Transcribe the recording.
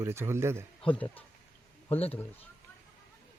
করেছে হলদিয়াতে? হলদিয়াতে, হলদিয়াতে করেছি।